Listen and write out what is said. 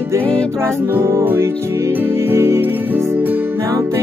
Dentro as noites não tem.